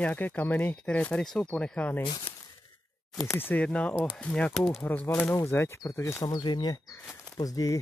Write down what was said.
Nějaké kameny, které tady jsou ponechány. Jestli se jedná o nějakou rozvalenou zeď, protože samozřejmě později.